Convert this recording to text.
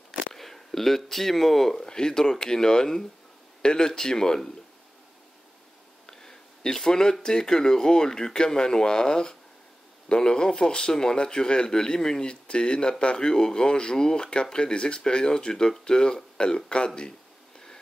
Le thymohydroquinone et le thymol. Il faut noter que le rôle du cumin noir dans le renforcement naturel de l'immunité n'apparut au grand jour qu'après les expériences du docteur Al-Qadi.